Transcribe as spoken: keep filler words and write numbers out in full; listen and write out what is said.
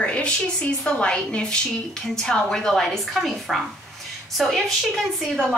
If she sees the light and if she can tell where the light is coming from. So if she can see the light,